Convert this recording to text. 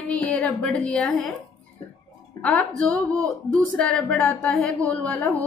मैंने ये रबड़ लिया है, आप जो वो दूसरा रबड़ आता है गोल वाला वो।